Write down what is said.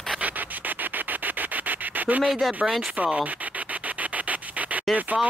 Who made that branch fall? Did it fall